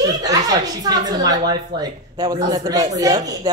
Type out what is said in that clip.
It was like she came into my life like that was nothing but, yep.